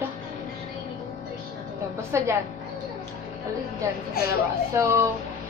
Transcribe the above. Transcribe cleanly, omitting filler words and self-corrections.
Ito, basta dyan. Alis dyan sa dalawa. So,